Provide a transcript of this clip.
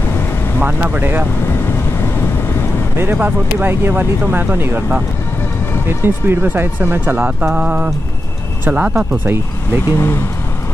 मानना पड़ेगा। मेरे पास होती बाइक ये वाली तो मैं तो नहीं करता इतनी स्पीड पे, शायद से मैं चलाता तो सही, लेकिन।